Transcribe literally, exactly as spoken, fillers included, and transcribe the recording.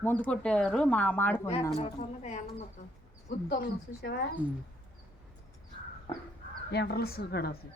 ముందు కొట్టారు, మా మాడిపోయింది అనమాట. గుర్తుంది చూసావా? ఎండ్రల్స్ కూడా.